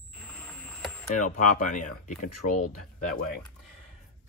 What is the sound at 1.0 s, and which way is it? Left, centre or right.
Speech, left.